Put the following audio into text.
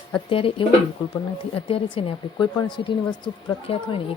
અત્યારે એવું બિલકુલ પણ નથી. અત્યારે છે ને આપણે કોઈ પણ સિટીની વસ્તુ પ્રખ્યાત હોય ને એ.